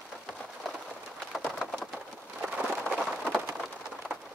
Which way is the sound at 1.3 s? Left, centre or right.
Centre.